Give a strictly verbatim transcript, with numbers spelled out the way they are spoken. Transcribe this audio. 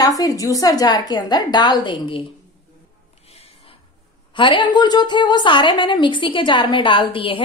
या फिर juicer jar के अंदर डाल देंगे। हरे अंगूर जो थे वो सारे मैंने मिक्सी के जार में डाल दिए हैं।